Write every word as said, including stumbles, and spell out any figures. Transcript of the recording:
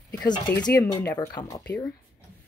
Because Daisy and Moo never come up here.